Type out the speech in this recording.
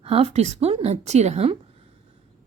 1/2 teaspoon நச்சீரகம்.